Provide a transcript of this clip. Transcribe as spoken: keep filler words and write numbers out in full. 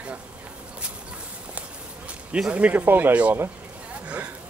Hier zit de microfoon naar, Johan, hè?